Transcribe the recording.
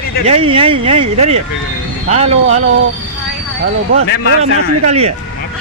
यही यही यही इधर ही। Hello hello hello, बस थोड़ा मास्क निकालिए।